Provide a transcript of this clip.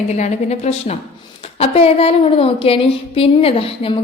ാണ് പിന്നെ പ്രശ്നം. അപ്പോൾ ഏതായാലും ഇങ്ങോട്ട് നോക്കിയാണി. പിന്നെതാ നമുക്ക്.